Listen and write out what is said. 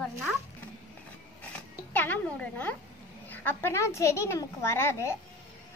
டைட்டான மூடணும், அப்போனா செடி நமக்கு வராது.